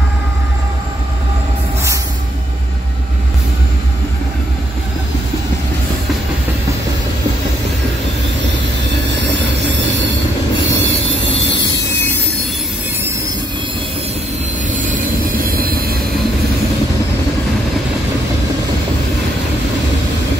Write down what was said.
(no speech)